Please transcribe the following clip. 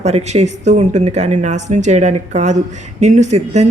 పరీక్ష ఇస్తూ ఉంటుంది, కానీ నాశనం చేయడానికి కాదు, నిన్ను సిద్ధం.